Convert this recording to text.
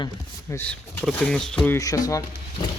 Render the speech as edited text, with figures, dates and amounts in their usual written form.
Ось продемонструю зараз вам.